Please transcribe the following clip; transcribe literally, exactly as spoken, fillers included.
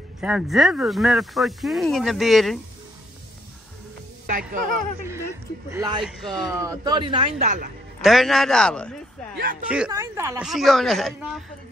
Sam Jizzle, Metaphor King in the building. Like uh, like uh, thirty-nine dollars. Thirty-nine dollars. Yeah, thirty-nine dollars. She going there.